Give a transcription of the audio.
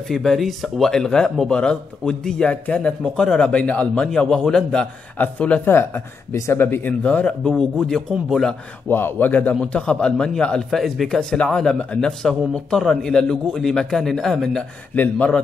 في باريس وإلغاء مباراة ودية كانت مقررة بين ألمانيا وهولندا الثلاثاء بسبب إنذار بوجود قنبلة. ووجد منتخب ألمانيا الفائز بكأس العالم نفسه مضطرا إلى اللجوء لمكان آمن للمرة.